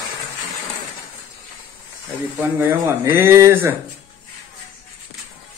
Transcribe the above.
Pé de pano ganhou uma mesa.